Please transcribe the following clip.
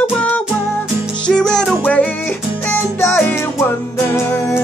Why, she ran away, and I wonder.